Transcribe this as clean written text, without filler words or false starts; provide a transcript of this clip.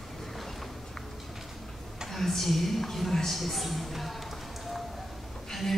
다 같이 기도하시겠습니다. 하늘.